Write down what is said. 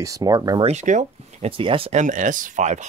Smart memory scale. It's the SMS500.